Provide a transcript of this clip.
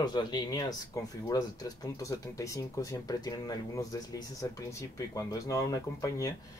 Las líneas con figuras de 3.75 siempre tienen algunos deslices al principio y cuando es nueva una compañía.